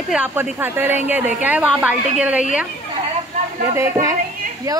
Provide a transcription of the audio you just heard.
फिर आपको दिखाते रहेंगे। देखें वहाँ बाल्टी गिर गई है, ये देखें ये।